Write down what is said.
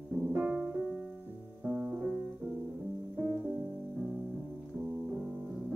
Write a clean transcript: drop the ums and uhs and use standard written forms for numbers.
(no speech)